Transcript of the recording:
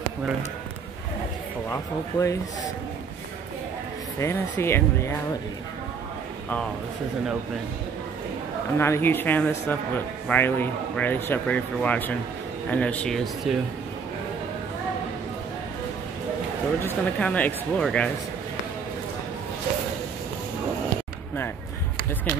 Falafel place. Fantasy and reality. Oh, this isn't open. I'm not a huge fan of this stuff, but Riley Shepard, if you're watching, I know she is too. So we're just gonna kind of explore, guys. Alright, just came.